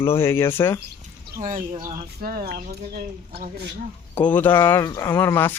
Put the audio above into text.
হয়ে গেছে। কবুতর আমার মাছ।